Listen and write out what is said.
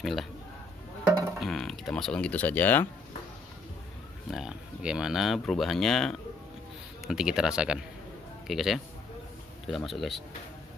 Bismillah. Kita masukkan gitu saja. Nah, bagaimana perubahannya nanti kita rasakan. Oke guys ya. Sudah masuk guys.